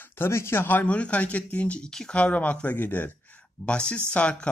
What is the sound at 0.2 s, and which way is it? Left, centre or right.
Speech, left.